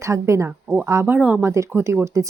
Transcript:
থাকবে না, ও আবারও আমাদের ক্ষতি করতে।